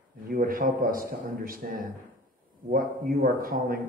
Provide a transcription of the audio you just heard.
And you would help us to understand what you are calling